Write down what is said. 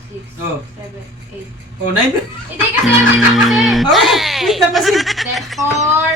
6, Oh. 7, 8. Oh, 9. Hindi kasi, hindi kasi. Oh, wait lang kasi. 4,